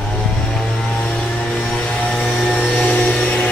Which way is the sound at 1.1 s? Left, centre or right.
Centre.